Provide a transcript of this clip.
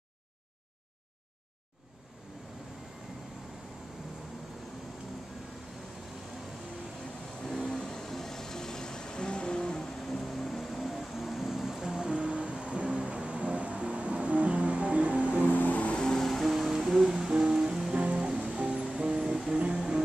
(no speech)